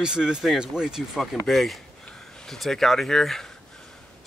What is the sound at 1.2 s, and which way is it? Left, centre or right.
Speech, centre.